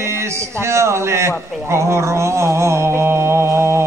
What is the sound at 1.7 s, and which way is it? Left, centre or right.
Mantra, right.